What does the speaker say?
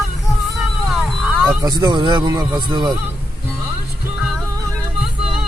Arkası var. Arkası da var. He, bunun arkası da var.